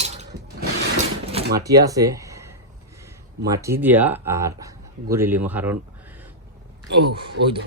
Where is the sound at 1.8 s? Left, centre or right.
Centre.